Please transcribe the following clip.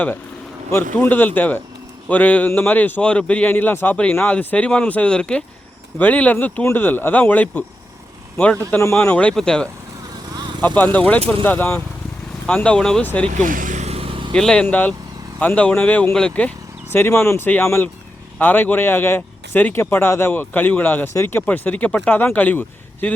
தேவை, ஒரு தூண்டுதல் தேவை. ஒரு இந்த மாதிரி சோறு பிரியாணிலாம் சாப்பிட்றீங்கன்னா அது செரிமானம் செய்வதற்கு வெளியிலேருந்து தூண்டுதல், அதான் உழைப்பு, முரட்டுத்தனமான உழைப்பு தேவை. அப்போ அந்த உழைப்பு இருந்தால் தான் அந்த உணவு செரிக்கும். இல்லை என்றால் அந்த உணவே உங்களுக்கு செரிமானம் செய்யாமல் அரைகுறையாக செரிக்கப்படாத கழிவுகளாக, செரிக்கப்பட்டால் தான் கழிவு. இது.